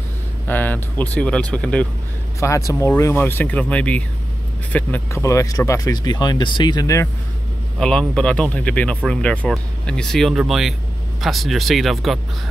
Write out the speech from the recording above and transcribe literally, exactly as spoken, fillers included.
And we'll see what else we can do. If I had some more room, I was thinking of maybe fitting a couple of extra batteries behind the seat in there along, but I don't think there'd be enough room there for it. And you see under my passenger seat I've got